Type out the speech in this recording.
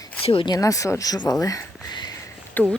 Сьогодні насаджували тут.